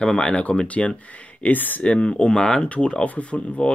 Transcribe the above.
Kann man mal einer kommentieren. Ist im Oman tot aufgefunden worden.